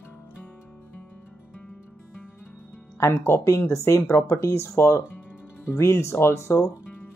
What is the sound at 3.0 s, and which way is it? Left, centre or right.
Speech, left.